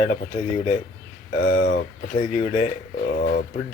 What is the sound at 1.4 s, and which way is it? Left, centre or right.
Speech, left.